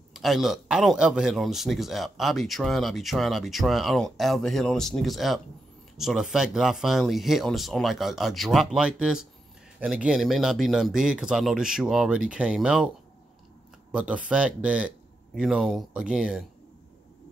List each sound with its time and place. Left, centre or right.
0.1 s speech: centre
13.9 s speech: centre